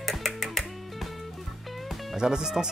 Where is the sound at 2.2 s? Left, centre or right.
Centre.